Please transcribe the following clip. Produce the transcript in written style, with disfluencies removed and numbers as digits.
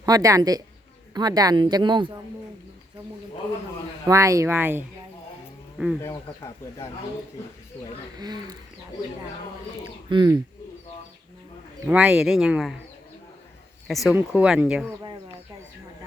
ฮอดด่านติฮอดด่านจักโมง 2 โมง 2 โมงกลางคืน ไวไว แสดงว่าเขาถ่าเปิดด่านที่สวยเนาะ ถ้าเปิดด่าน ไวได้ยังวะก็สมควรอยู่ โทรไปว่าใกล้สิฮอดด่